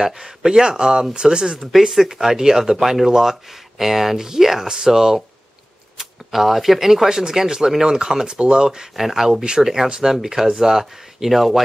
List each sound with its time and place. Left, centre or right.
0.0 s speech: centre
1.9 s speech: centre
5.9 s speech: centre
8.3 s speech: right
8.6 s speech: centre